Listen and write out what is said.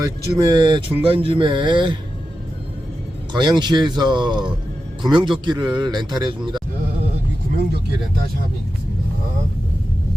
이쯤에 중간쯤에 광양시에서 구명조끼를 렌탈해 줍니다. 여기 구명조끼 렌탈샵이 있습니다.